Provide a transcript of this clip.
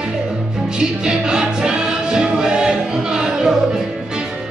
Keep them hard times away from my door.